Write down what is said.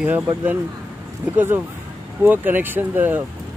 Here, but then because of poor connection, the